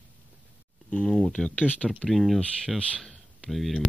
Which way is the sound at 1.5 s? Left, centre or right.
Left.